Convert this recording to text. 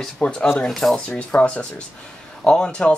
Supports other Intel series processors. All Intel